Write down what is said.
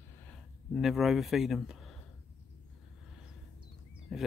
Never overfeed them. If